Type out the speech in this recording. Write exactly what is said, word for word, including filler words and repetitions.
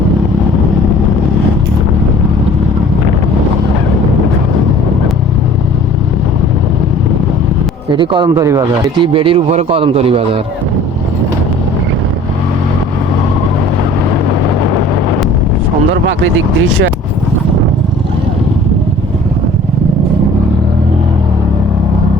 এটি কদমতলী বাজার, এটি বেডির উপরে কদমতলী বাজার। সুন্দর প্রাকৃতিক দৃশ্য।